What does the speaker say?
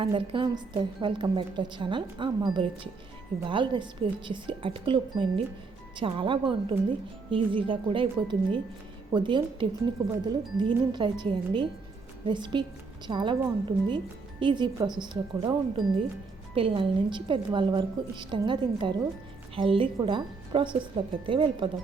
అందరికీ నమస్తే, welcome back to channel అమ్మ అభిరుచి. ఇవాళ రెసిపీ వచ్చేసి అటుకులు ఉప్మా అండి. చాలా బాగుంటుంది, ఈజీగా కూడా అయిపోతుంది. ఉదయం టిఫిన్కి బదులు దీనిని ట్రై చేయండి. రెసిపీ చాలా బాగుంటుంది, ఈజీ ప్రాసెస్లో కూడా ఉంటుంది. పిల్లల నుంచి పెద్దవాళ్ళ వరకు ఇష్టంగా తింటారు, హెల్దీ కూడా. ప్రాసెస్లోకి అయితే వెళ్ళిపోదాం.